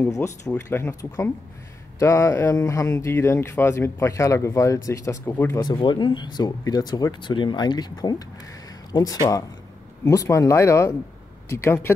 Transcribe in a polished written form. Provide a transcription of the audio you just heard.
Gewusst, wo ich gleich noch zukomme. Da haben die dann quasi mit brachialer Gewalt sich das geholt, was sie wollten. So, wieder zurück zu dem eigentlichen Punkt. Und zwar muss man leider die komplette